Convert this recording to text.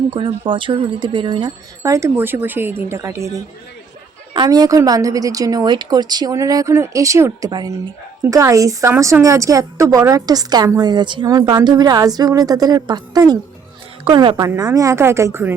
কোনো বছর হোলিতে বেরোই না, বাড়িতে বসে বসে এই দিনটা কাটিয়ে দিই। আমি এখন বান্ধবীদের জন্য ওয়েট করছি, ওনারা এখনও এসে উঠতে পারেননি। গাইস, আমার সঙ্গে আজকে এত বড় একটা স্ক্যাম হয়ে গেছে। আমার বান্ধবীরা আসবে বলে তাদের আর পাত্তা নেই। কোনো ব্যাপার না, আমি একা একাই ঘুরে।